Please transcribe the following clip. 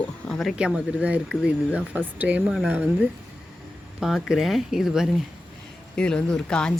அவரைக்காய் மாதிரி தான் இருக்குது. இதுதான் ஃபஸ்ட் டைமாக நான் வந்து பார்க்குறேன். இது பாருங்கள், இதில் வந்து ஒரு காஞ்ச.